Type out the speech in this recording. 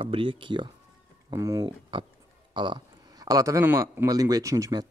Abrir aqui, ó. Vamos... Olha lá. Olha lá, tá vendo uma linguetinha de metal?